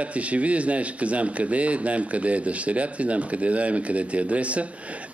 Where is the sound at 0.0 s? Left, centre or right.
Right.